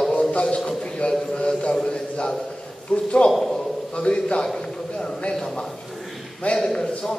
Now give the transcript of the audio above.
Volontà di sconfiggere la criminalità organizzata. Purtroppo la verità è che il problema non è la mafia, ma è le persone.